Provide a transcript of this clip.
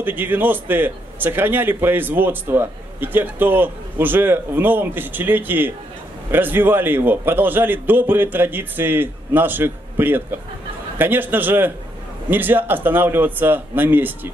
90-е сохраняли производство, и те, кто уже в новом тысячелетии развивали его, продолжали добрые традиции наших предков. Конечно же, нельзя останавливаться на месте.